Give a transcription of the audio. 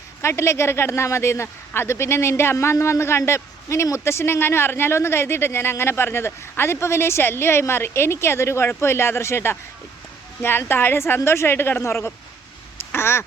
കട്ടിലേ കയറി കിടന്നാൽ മതിയെന്ന്. അത് പിന്നെ നിന്റെ അമ്മ അന്ന് വന്ന് കണ്ട് ഇനി മുത്തശ്ശനെങ്ങാനും അറിഞ്ഞാലോ എന്ന് കരുതിയിട്ട് ഞാൻ അങ്ങനെ പറഞ്ഞത്. അതിപ്പോൾ വലിയ ശല്യമായി മാറി. എനിക്കതൊരു കുഴപ്പമില്ല ആദർശേട്ടാ, ഞാൻ താഴെ സന്തോഷമായിട്ട് കിടന്നുറങ്ങും. ആ.